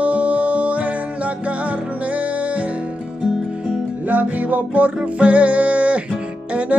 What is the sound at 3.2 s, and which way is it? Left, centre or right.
Music, centre.